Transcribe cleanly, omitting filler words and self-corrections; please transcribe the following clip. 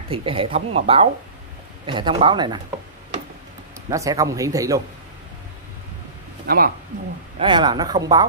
Thì cái hệ thống mà báo, cái hệ thống báo này nè, nó sẽ không hiển thị luôn, đúng không? Đó là nó không báo.